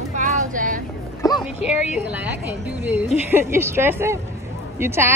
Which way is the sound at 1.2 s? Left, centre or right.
Centre.